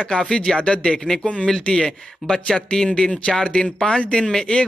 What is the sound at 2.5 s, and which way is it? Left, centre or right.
Speech, left.